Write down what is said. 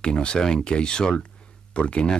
Que no saben que hay sol porque